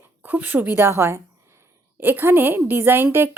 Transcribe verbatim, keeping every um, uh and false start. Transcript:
খুব সুবিধা হয়। এখানে ডিজাইনটা একটু।